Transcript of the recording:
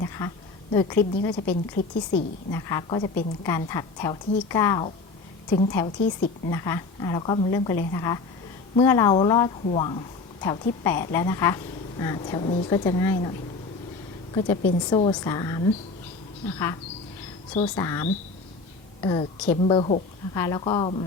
นะคะ โดยคลิปนี้ก็จะเป็นคลิปที่ 4 นะคะ ก็จะเป็นการถักแถวที่ 9 ถึงแถวที่ 10 นะคะเราก็มาเริ่มกันเลยนะคะ เมื่อเราลอดห่วงแถวที่ 8 แล้วนะคะ แถวนี้ก็จะง่ายหน่อย ก็จะเป็นโซ่ 3 นะคะ โซ่ 3เข็มเบอร์ 6 นะคะ แล้วก็